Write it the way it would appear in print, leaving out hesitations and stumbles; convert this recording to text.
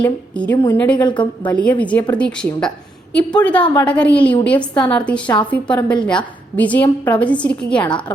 ഇരു മുന്നണികൾക്കും വലിയ വിജയപ്രതീക്ഷയുണ്ട്. ഇപ്പോഴിതാ വടകരയിൽ UDF സ്ഥാനാർത്ഥി ഷാഫി പറമ്പിലിന് വിജയം പ്രവചിച്ചിരിക്കുകയാണ്.